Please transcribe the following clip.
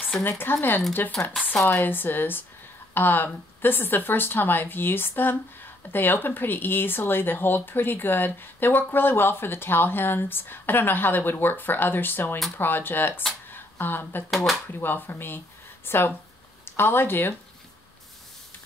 And they come in different sizes. This is the first time I've used them. They open pretty easily. They hold pretty good. They work really well for the towel hems. I don't know how they would work for other sewing projects, but they work pretty well for me. So all I do